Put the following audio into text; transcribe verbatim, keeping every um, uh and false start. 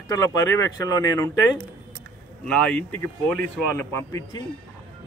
డాక్టర్ల పర్యవేక్షణలో నేనుంటే నా ఇంటికి పోలీసు వాళ్ళని పంపించి.